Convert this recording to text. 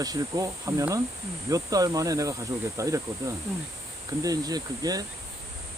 싣고 하면은 몇 달 만에 내가 가져오겠다 이랬거든. 근데 이제 그게.